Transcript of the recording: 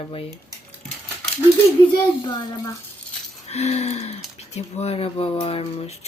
Arabayı. Bir de güzel bir araba. Bir de bu araba varmış.